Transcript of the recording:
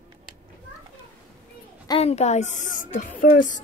And guys, the first